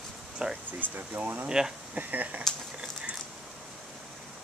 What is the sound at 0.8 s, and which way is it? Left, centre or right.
Speech, right.